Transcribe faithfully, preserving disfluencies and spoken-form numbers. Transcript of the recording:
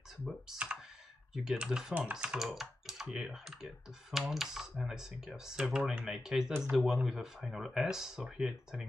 whoops, you get the font. So here I get the fonts, and I think I have several in my case. That's the one with a final S. So here it's telling